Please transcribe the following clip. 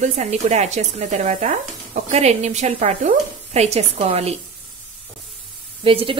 అన్ని కూడా యాడ్ చేసుకున్న తర్వాత ఒక్క 2 నిమిషాల పాటు ఫ్రై చేసుకోవాలి. వెజిటబుల్స్.